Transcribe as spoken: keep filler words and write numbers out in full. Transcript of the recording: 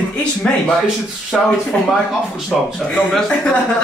Dit is Mees. Maar is het, zou het van mij afgestamd zijn? Het kan best.